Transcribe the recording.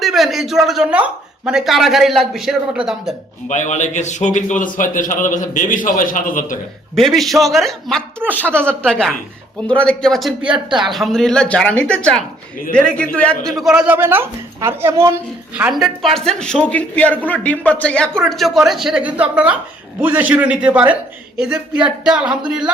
দিবেন এই জোড়ার জন্য, মানে কারাগারি লাগবে সেরকম একটা দাম দেন। ভাই, অনেকে শৌখিন কবুতর 6 থেকে 7 হাজার, বেবি সবাই 7,000 টাকা। বেবি সহকারে মাত্র 7,000 টাকা। বন্ধুরা দেখতে পাচ্ছেন পিয়ারটা, আলহামদুলিল্লাহ। যারা নিতে চান দেরি কিন্তু একদমই করা যাবে না। আর এমন 100% শৌখিন পেয়ারগুলো ডিম বাচ্চা অ্যাকুরেট যে করে সেটা কিন্তু আপনারা বুঝে শুনে নিতে পারেন। এই যে পেয়ারটা আলহামদুলিল্লাহ।